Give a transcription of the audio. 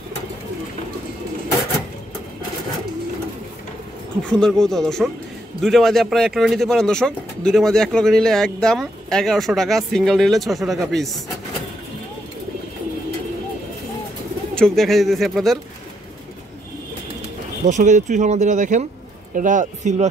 খুব সুন্দর কবুতর দর্শক। দুইটা মাদি আপনারা এক লগে নিতে পারেন দর্শক। দুইটা মাদি এক লগে নিলে একদম 1100 টাকা, সিঙ্গেল নিলে 600 টাকা পিস। চোখ দেখা যেতেছে আপনাদের দর্শক। এই যে চুইঠাল মাদিটা দেখেন, এটা সিলভার।